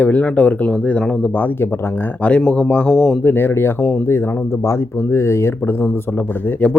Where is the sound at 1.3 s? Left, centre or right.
Left.